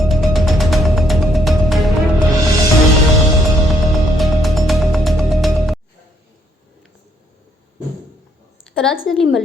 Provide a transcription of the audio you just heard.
ರಾಜ್ಯದಲ್ಲಿ.